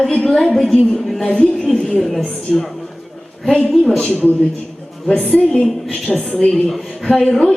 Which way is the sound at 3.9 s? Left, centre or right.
Left.